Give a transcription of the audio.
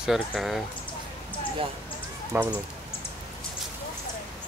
Cerca, ¿eh? Ya. Vámonos.